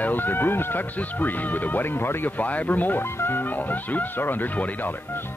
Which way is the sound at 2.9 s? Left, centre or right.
Left.